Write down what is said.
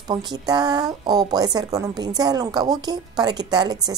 Esponjita o puede ser con un pincel, un kabuki, para quitar el exceso.